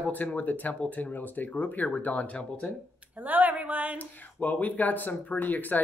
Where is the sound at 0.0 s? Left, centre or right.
Left.